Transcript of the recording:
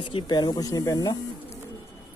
इसकी पैर में कुछ नहीं पहनना।